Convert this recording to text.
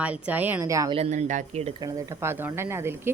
പാൽച്ചായയാണ് രാവിലെ ഒന്ന് ഉണ്ടാക്കിയെടുക്കണത് കേട്ടോ. അപ്പോൾ അതുകൊണ്ട് തന്നെ അതിലേക്ക്